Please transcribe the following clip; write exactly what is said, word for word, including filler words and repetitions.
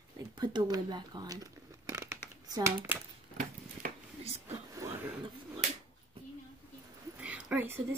Like put the lid back on. So I just got water on the floor. Alright, so this